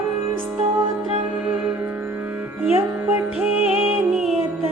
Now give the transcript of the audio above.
स्तोत्रं यः पठे.